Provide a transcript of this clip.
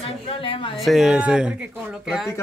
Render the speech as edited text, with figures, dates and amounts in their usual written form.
No hay problema, Sí, sí. Porque con lo que